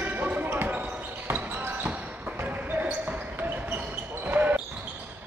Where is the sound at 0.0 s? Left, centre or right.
Right.